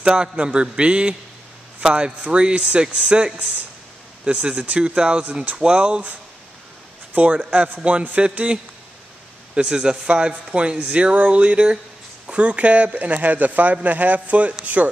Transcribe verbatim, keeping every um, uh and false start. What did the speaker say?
Stock number B five three six six. This is a two thousand twelve Ford F one fifty. This is a five point zero liter crew cab and it has a five and a half foot short.